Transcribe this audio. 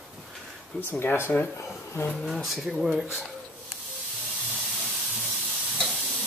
Put some gas in it and see if it works.